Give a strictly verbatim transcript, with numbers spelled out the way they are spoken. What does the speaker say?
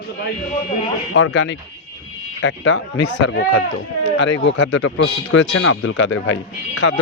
Organic একটা mixer গোখাদ্য। আর এই গোখাদ্যটা প্রস্তুত করেছেন আব্দুল কাদের ভাই। খাদ্য।